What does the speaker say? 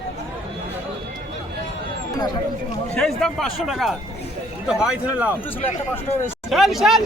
শেষ দাম 500 টাকা, কিন্তু হয় ধরে লাভ। চল চল।